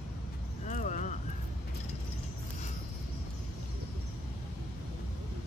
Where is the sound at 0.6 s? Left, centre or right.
Left.